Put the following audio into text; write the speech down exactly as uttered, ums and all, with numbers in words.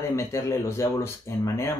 De meterle los diábolos en manera.